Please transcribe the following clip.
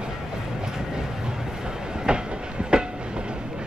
(no speech)